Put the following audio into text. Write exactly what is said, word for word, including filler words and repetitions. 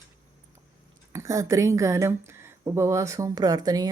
അത്രയും കാലം ഉപവാസവും പ്രാർത്ഥനയും.